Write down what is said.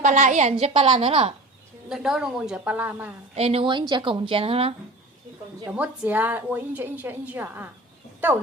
Paj las ib yam ntsia paj las ntawd los? Dawb dawb zoo nkaus ntsia paj las mas. Es nws ua ib ntsia koom ntsia no. Lawv muab txiav ua ib ntsia ib ntsia ib ntsia a. Tej zaum.